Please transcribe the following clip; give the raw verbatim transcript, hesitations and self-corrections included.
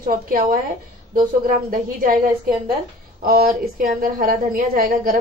Chop किया हुआ है। दो सौ ग्राम दही जाएगा इसके अंदर और इसके अंदर हरा धनिया जाएगा, गरम।